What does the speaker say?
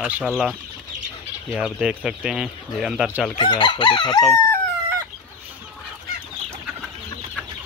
माशाअल्लाह ये आप देख सकते हैं। ये अंदर चल के मैं आपको दिखाता हूँ।